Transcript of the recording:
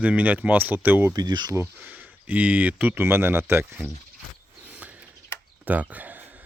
Міняти масло, ТО підійшло. І тут у мене на Текхені. Так.